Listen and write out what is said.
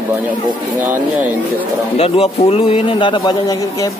Banyak bookingannya ini sekarang. Udah 20 ini, udah ada banyak yang.